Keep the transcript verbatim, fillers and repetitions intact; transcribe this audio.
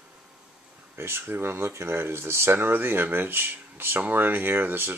Basically what I'm looking at is the center of the image. Somewhere in here, this is